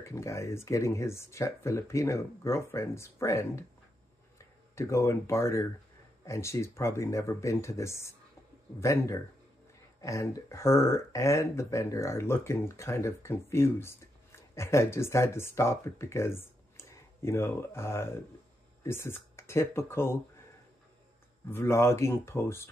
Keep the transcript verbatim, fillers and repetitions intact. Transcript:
Guy is getting his Filipino girlfriend's friend to go and barter, and she's probably never been to this vendor. And her and the vendor are looking kind of confused. And I just had to stop it because, you know, uh, this is typical vlogging post.